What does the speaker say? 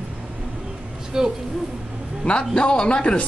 Scoop. No, I'm not gonna.